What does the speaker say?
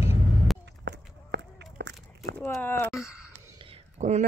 Wow. Con una